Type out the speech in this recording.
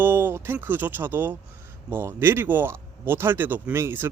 탱크조차도 뭐 내리고 못할 때도 분명히 있을.